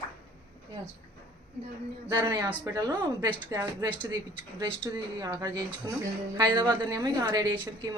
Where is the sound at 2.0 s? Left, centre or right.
Centre.